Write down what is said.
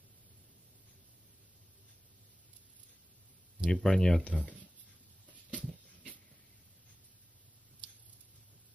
Непонятно.